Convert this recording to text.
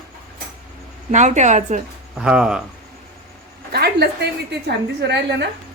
नाव ठेवायचं. हा. काढलंच नाही मी, ते छान दिसू राहिलं ना.